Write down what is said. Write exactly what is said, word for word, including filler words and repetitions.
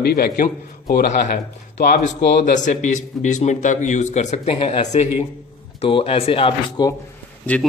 अभी वैक्यूम हो रहा है। तो आप इसको दस से बीस बीस मिनट तक यूज़ कर सकते हैं ऐसे ही। तो ऐसे आप इसको जितने।